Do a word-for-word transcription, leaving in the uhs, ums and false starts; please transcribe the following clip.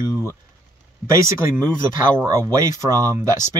basically move the power away from that spinning.